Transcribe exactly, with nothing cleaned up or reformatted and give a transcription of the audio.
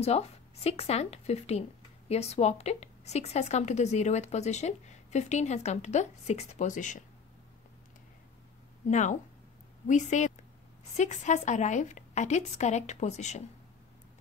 Of six and fifteen. We have swapped it. six has come to the zeroth position, fifteen has come to the sixth position. Now we say six has arrived at its correct position.